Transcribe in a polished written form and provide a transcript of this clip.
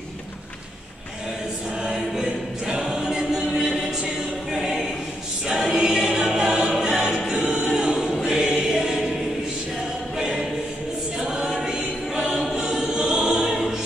As I went down in the river to pray, studying about that good old way, and who shall wear the starry crown? The Lord.